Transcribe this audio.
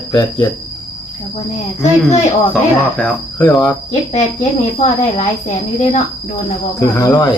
87 ก็บ่แน่เคยออก สอง ได้ รอบแล้ว เคยออก 787นี่พ่อได้หลายแสนอยู่เด้เนาะโดนนะบ่ คือ500